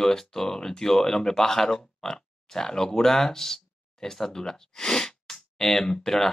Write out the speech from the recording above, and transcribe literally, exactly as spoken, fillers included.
Esto, el tío, el hombre pájaro. Bueno, o sea, locuras de estas duras. Em, pero en